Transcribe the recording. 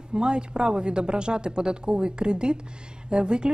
Мають право відображати податковий кредит виключно.